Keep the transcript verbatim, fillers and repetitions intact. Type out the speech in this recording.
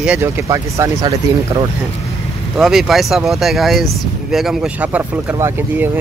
है, जो कि पाकिस्तानी साढ़े तीन करोड़ हैं। तो अभी पैसा बहुत है गाइस, बेगम को शापर फुल करवा के दिए हुए।